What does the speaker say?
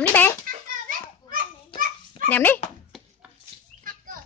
Đi bé. Ném đi.